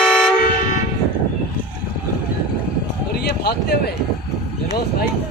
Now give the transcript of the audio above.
और ये भागते हुए रोज भाई।